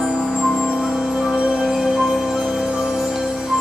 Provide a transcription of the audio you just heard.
(no speech)